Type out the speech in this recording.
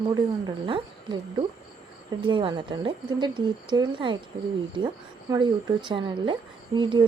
പൊടി കൊണ്ടുള്ള ലഡ്ഡു റെഡിയായി വന്നിട്ടുണ്ട്. ഇതിന്റെ ഡീറ്റെയിൽഡ് ആയിട്ടുള്ളൊരു വീഡിയോ നമ്മുടെ യൂട്യൂബ് ചാനലിൽ വീഡിയോ.